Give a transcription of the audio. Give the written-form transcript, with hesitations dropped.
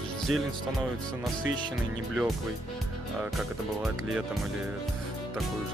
Зелень становится насыщенной, не блеклой, как это бывает летом или в такую.